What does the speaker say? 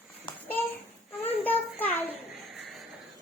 আমার দাও কালি।